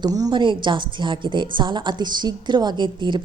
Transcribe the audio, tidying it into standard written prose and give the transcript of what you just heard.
ತುಂಬಾ ಜಾಸ್ತಿ ಆಗಿದೆ, ಸಾಲ ಅತಿ ಶೀಘ್ರವಾಗಿ.